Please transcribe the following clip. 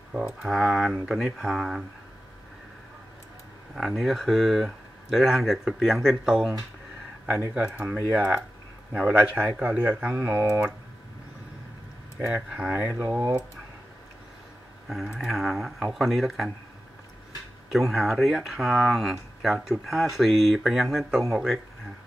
ก็ผ่านตัวนี้ผ่าน อันนี้ก็คือระยะทางจากจุดไปยังเส้นตรง อันนี้ก็ทำไม่ยากนะเวลาใช้ก็เลือกทั้งหมด แก้ไขลบ ให้หาเอาข้อนี้แล้วกัน จงหาระยะทางจากจุด54ไปยังเส้นตรง 6x